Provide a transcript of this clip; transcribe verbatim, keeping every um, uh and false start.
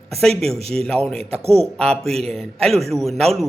အဆိပ်ပင်ကိုရေလောင်းတယ်သူခိုးအားပေးတယ်အဲ့လိုလှူနောက်လူ။